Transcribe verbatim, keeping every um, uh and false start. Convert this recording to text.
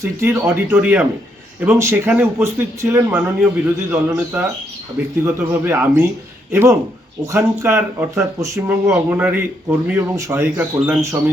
সিটির অডিটোরিয়ামে এবং সেখানে উপস্থিত ছিলেন মাননীয় বিরোধী দলনেতা, ব্যক্তিগতভাবে আমি এবং ওখানকার অর্থাৎ পশ্চিমবঙ্গ অঙ্গনওয়াড়ি কর্মী এবং সহায়িকা কল্যাণ সমিতি।